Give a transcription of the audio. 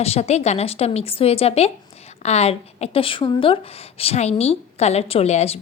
সাথে গানাশটা মিক্স হয়ে যাবে আর একটা সুন্দর শাইনি কালার চলে আসবে।